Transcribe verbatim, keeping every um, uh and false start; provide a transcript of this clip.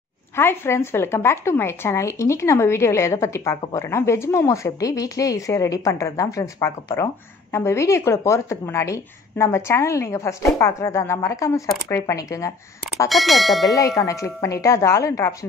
Hi friends, welcome back to my channel. இன்றைக்கி நம்ம வீடியோவில் எதை பற்றி பார்க்க போகிறோன்னா, வெஜ் மோமோஸ் எப்படி வீட்டிலேயே ஈஸியாக ரெடி பண்ணுறது தான் ஃப்ரெண்ட்ஸ் பார்க்க போகிறோம். நம்ம வீடியோக்குள்ளே போகிறதுக்கு முன்னாடி நம்ம சேனல் நீங்கள் ஃபஸ்ட் டைம் பார்க்குறதா இருந்தால் மறக்காமல் சப்ஸ்கிரைப் பண்ணிக்கோங்க. பக்கத்தில் இருக்க பெல் ஐக்கானை கிளிக் பண்ணிவிட்டு அது ஆல் என்ற ஆப்ஷன்.